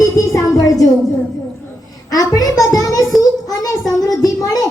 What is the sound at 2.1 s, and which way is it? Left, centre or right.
Speech, left.